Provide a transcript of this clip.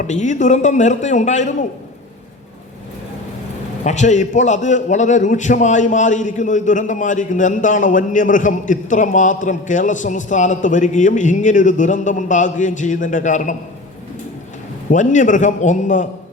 ഈ ദുരന്തം നേരത്തെ ഉണ്ടായിരുന്നു. പക്ഷേ ഇപ്പോൾ അത് വളരെ രൂക്ഷമായി മാറിയിരിക്കുന്നു, ഈ ദുരന്തമായിരിക്കുന്നു. എന്താണ് വന്യമൃഗം ഇത്രമാത്രം കേരള സംസ്ഥാനത്ത് വരികയും ഇങ്ങനെയൊരു ദുരന്തമുണ്ടാകുകയും ചെയ്യുന്നതിന്റെ കാരണം? വന്യമൃഗം ഒന്ന്.